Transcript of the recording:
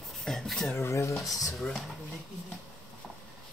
And the rivers surround me.